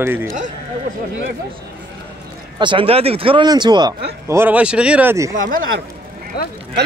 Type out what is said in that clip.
الوالدين. اش عند هذيك تذكر ولا انتوا؟ هو راه بغا يشري غير هذيك. والله ما نعرف.